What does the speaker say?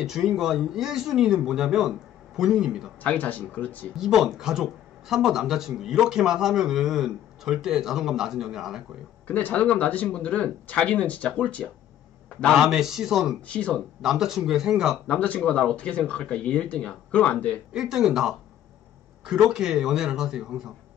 주인과 1순위는 뭐냐면 본인입니다. 자기 자신, 그렇지. 2번 가족, 3번 남자친구. 이렇게만 하면은 절대 자존감 낮은 연애를 안 할 거예요. 근데 자존감 낮으신 분들은 자기는 진짜 꼴찌야. 남의 시선, 시선, 남자친구의 생각, 남자친구가 나를 어떻게 생각할까, 이게 1등이야. 그러면 안 돼. 1등은 나. 그렇게 연애를 하세요, 항상.